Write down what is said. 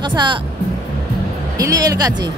Sa LUL kaji.